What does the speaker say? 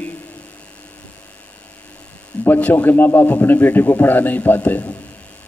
बच्चों के माँ बाप अपने बेटे को पढ़ा नहीं पाते।